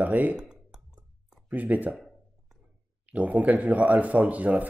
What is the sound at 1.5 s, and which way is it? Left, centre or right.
Speech, right.